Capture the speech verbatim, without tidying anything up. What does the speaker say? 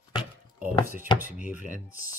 Of zit je misschien even in.